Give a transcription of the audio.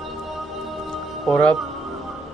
और अब।